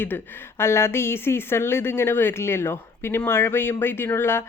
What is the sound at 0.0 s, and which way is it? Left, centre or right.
Speech, left.